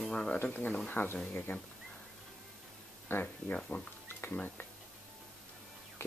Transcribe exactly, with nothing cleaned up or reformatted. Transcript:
I don't think anyone has any again. Oh, you have one. Kamek.